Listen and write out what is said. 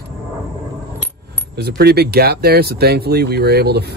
There's a pretty big gap there, so thankfully we were able to